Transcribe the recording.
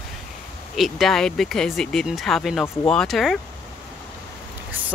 It died because it didn't have enough water.